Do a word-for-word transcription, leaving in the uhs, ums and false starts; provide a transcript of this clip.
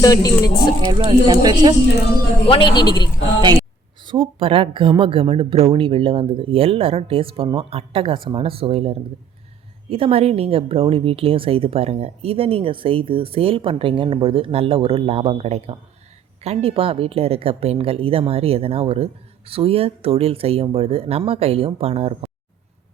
Thirty minutes. எவ்வளோ temperature? One eighty degree. சூப்பராக கம கமன்னு ப்ரௌனி வெளில வந்தது. எல்லாரும் டேஸ்ட் பண்ணோம். அட்டகாசமான சுவையில் இருந்தது. இதை மாதிரி நீங்கள் ப்ரௌனி வீட்லேயும் செய்து பாருங்கள். இதை நீங்கள் செய்து சேல் பண்ணுறீங்கன்னும் பொழுது நல்ல ஒரு லாபம் கிடைக்கும். கண்டிப்பாக வீட்டில் இருக்க பெண்கள் இதை மாதிரி எதனா ஒரு சுய தொழில் செய்யும் பொழுது நம்ம கையிலையும் பணம் இருக்கும்.